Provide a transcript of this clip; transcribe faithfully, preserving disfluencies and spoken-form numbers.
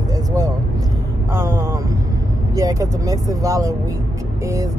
As well. Um, yeah, because Domestic Violence Week is.